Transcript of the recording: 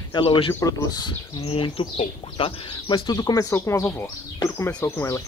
Ela hoje produz muito pouco, tá? Mas tudo começou com a vovó. Tudo começou com ela.